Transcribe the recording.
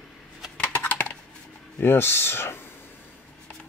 Yes.